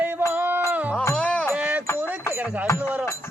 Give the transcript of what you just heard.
தெய்வம். குறுக்கு எனக்கு அருள் வரும்.